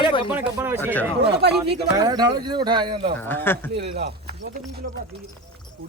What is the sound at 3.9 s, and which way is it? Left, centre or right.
Speech, right.